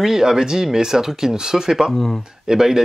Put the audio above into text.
Lui avait dit, mais c'est un truc qui ne se fait pas. Et ben il a